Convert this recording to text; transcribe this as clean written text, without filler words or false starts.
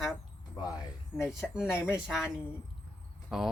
ครับ Bye. ในไม่ช้านี้ อ๋อ